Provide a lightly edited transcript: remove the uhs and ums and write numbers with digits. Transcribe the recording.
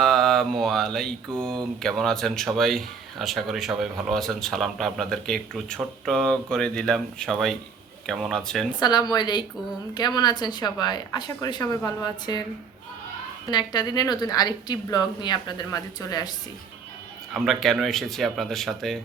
আসসালামু আলাইকুম, কেমন আছেন সবাই? আশা করি সবাই ভালো আছেন। সালামটা আপনাদেরকে একটু ছোট্ট করে দিলাম। সবাই কেমন আছেন? আসসালামু আলাইকুম, কেমন আছেন সবাই? আশা করি সবাই ভালো আছেন। একটা দিনে নতুন আরেকটি ব্লগ নিয়ে আপনাদের মাঝে চলে আসছি। আমরা কেন এসেছি আপনাদের সাথে?